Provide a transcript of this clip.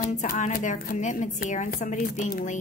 To honor their commitments here, and somebody's being lazy.